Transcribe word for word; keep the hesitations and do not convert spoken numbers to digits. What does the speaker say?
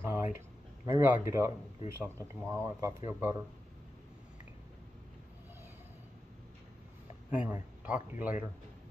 Night. Maybe I'll get out and do something tomorrow if I feel better. Anyway, talk to you later.